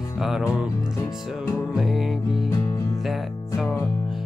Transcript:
I don't think so, maybe that thought.